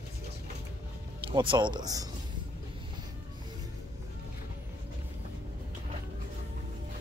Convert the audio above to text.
What's all this?